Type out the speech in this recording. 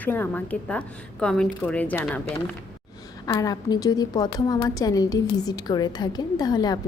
আমাকে তা কমেন্ট করে জানাবেন। আর আপনি যদি প্রথম আমার চ্যানেলটি ভিজিট করে থাকেন তাহলে আপনি